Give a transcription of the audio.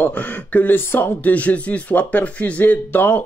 Que le sang de Jésus soit perfusé dans